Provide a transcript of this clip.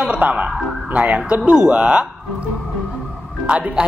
Yang pertama. Nah, yang kedua, adik-adik.